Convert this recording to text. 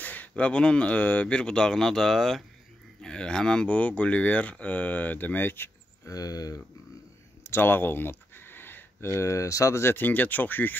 Və bunun bir budağına da həmən bu Gulliver demək calaq olunub. Sadəcə tingə çox yük.